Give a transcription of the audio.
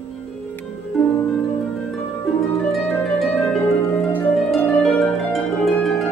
(no speech)